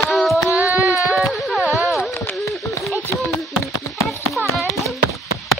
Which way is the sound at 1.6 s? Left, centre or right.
Right.